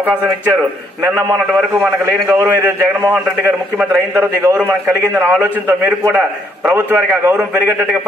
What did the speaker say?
అవకాశం ఇచ్చారు. నిన్న మొన్నటి వరకు మనకు లేని గౌరవం ఏదైతే జగన్మోహన్ రెడ్డి గారు ముఖ్యమంత్రి అయిన తర్వాత ఈ గౌరవం మనకు కలిగిందని ఆలోచనతో మీరు కూడా ప్రభుత్వానికి ఆ గౌరవం పెరిగేటట్టుగా.